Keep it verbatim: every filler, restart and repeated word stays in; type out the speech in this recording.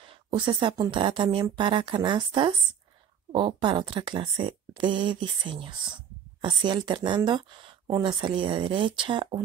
Usa esta puntada también para canastas o para otra clase de diseños. Así alternando una salida derecha, una